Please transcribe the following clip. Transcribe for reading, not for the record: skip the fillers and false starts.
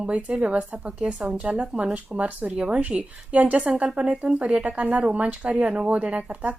मुंबईचे व्यवस्थापकीय संचालक मनोज कुमार सूर्यवंशी यांच्या संकल्पनेतून पर्यटकांना रोमांचकारी अनुभव देण्याकरता.